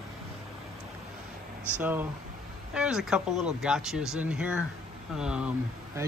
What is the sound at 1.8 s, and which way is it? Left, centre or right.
Speech, centre.